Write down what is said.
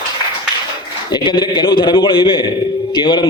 ಯಾಕಂದ್ರೆ ಕೆಲವು ಧರ್ಮಗಳು ಇವೆ, ಕೇವಲ.